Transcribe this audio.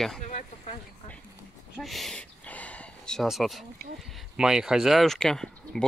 Давай покажем, как. Сейчас вот мои хозяюшки.